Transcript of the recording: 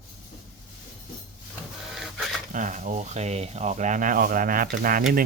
โอเค ออกแล้วนะ ออกแล้วนะครับแต่นานนิดนึง